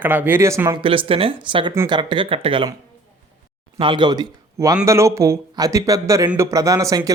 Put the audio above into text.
ఇక్కడ వేరియేషన్ మనకు తెలిస్తేనే సగటును కరెక్ట్గా కట్టగలం. నాలుగవది, 100 లోపు అతిపెద్ద రెండు ప్రధాన సంఖ్యల.